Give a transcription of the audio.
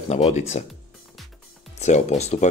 Vodica. Ceo postupak.